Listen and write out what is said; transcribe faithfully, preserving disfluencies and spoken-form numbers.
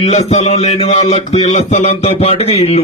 ఇళ్ల స్థలం లేని వాళ్ళకు ఇళ్ల స్థలంతో పాటుగా ఇల్లు.